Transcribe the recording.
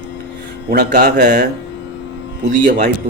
உனக்காக புதிய வாய்ப்பு.